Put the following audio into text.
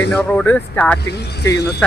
Road starting ചെയ്യുന്ന സ്ഥലം.